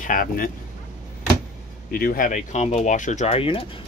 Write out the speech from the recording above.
Cabinet. You do have a combo washer dryer unit.